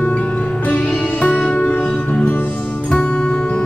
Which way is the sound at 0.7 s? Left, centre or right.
Left.